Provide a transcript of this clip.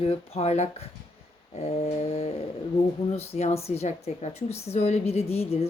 Parlak ruhunuz yansıyacak tekrar. Çünkü siz öyle biri değildiniz.